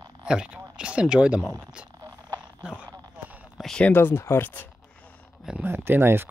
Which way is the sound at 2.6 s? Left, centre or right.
Centre.